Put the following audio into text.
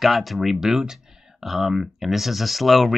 got to reboot. And this is a slow